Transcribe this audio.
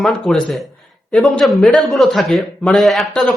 করেছে। এবং যে মেডেলগুলো থাকে, মানে একটা যখন